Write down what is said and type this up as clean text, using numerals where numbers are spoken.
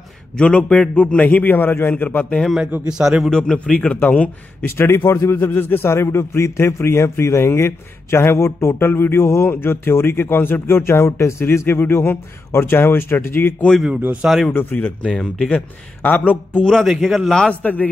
जो लोग paid group नहीं भी हमारा ज्वाइन कर पाते हैं, मैं क्योंकि सारे वीडियो अपने फ्री करता हूं, study for civil services के सारे वीडियो फ्री थे, फ्री हैं, फ्री रहेंगे, चाहे वो टोटल वीडियो हो जो थ्योरी के कॉन्सेप्ट के हो, चाहे वो टेस्ट सीरीज के वीडियो हो और चाहे वो स्ट्रेटजी की कोई भी वीडियो, सारे वीडियो फ्री रखते हैं हम, ठीक है। आप लोग पूरा देखिएगा, लास्ट तक देखिएगा।